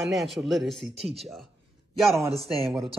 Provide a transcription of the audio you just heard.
Financial literacy teacher. Y'all don't understand what I'm talking.